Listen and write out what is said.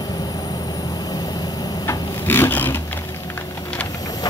(no speech)